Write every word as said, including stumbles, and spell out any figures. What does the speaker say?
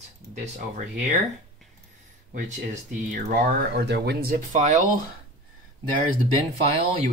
This over here, which is the R A R or the WinZip file. There is the bin file. You